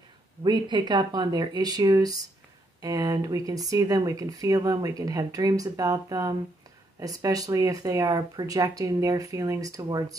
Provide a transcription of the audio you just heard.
We pick up on their issues and we can see them, we can feel them, we can have dreams about them, especially if they are projecting their feelings towards